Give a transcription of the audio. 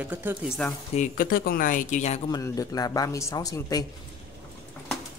Kích thước thì sao? Thì kích thước con này chiều dài của mình được là 36 cm.